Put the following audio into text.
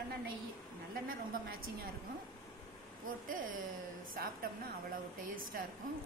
நெய், நல்லெண்ணெய் ரொம்ப மேட்சிங்காக இருக்கும். போட்டு சாப்பிட்டோம்னா அவ்வளோ டேஸ்ட்டாக இருக்கும்.